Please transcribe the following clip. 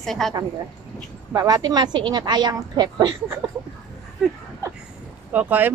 Sehat. Alhamdulillah. Mbak Wati masih ingat Ayang Beb. Pokoknya.